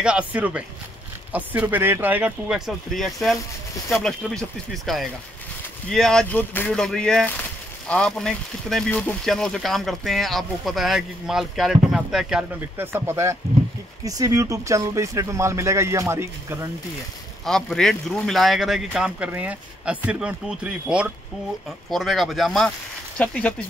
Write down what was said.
80 रुपये, 80 रुपये रेट रहेगा। 2XL 3XL, इसका ब्लस्टर भी 36 पीस का आएगा। ये आज जो वीडियो डल रही है, आपने कितने भी यूट्यूब चैनलों से काम करते हैं, आपको पता है कि माल क्या रेट में आता है, क्या रेट में बिकता है, सब पता है कि किसी भी यूट्यूब चैनल पे इस रेट में माल मिलेगा, ये हमारी गारंटी है। आप रेट जरूर मिलाया करें कि काम कर रहे हैं। 80 रुपये में 2 3 4 2 4 वे का पजामा, 36 36।